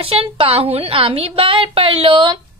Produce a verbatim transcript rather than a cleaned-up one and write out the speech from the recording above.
पाहून आम्ही बाहेर पडलो.